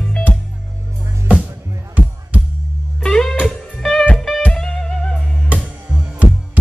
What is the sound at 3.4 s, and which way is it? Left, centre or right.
Music, centre.